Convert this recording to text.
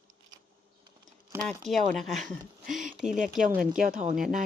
หน้าเกี้ยวนะคะ ที่เรียกเกี้ยวเงินเกี้ยวทองเนี่ยหน้า